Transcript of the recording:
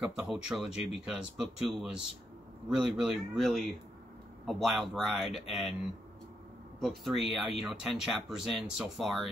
Up the whole trilogy, because book 2 was really, really, really a wild ride, and book 3, you know, 10 chapters in so far,